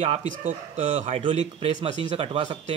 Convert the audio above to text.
आप इसको hydraulic press machine से कटवा सकते हैं।